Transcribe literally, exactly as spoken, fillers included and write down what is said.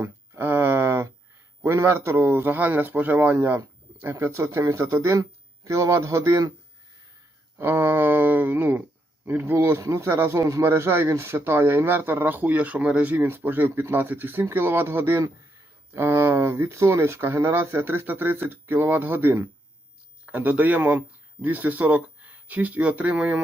Е, По інвертору загальне споживання п'ятсот сімдесят один кіловат годин. Е, ну, відбулось, ну, це разом з мережею він считає. Інвертор рахує, що мережі він спожив п'ятнадцять і сім кіловат годин. Е, від сонечка генерація триста тридцять кіловат годин. Додаємо двісті сорок шість і отримуємо.